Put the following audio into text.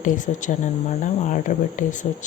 పెట్టేసి వచ్చాను అనమాట. ఆర్డర్ పెట్టేసి వచ్చి.